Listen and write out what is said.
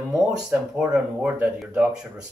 The most important word that your dog should